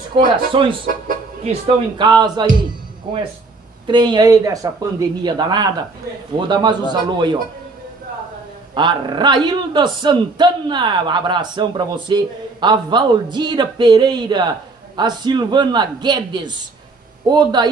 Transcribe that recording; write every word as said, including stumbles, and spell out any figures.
Corações que estão em casa aí com esse trem aí dessa pandemia danada. Vou dar mais uns alô aí, ó. A Railda Santana, um abração pra você. A Valdira Pereira, a Silvana Guedes, Odair.